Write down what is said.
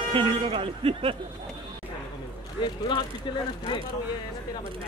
अनिल को गाली दी। थोड़ा हाथ पीछे लेना।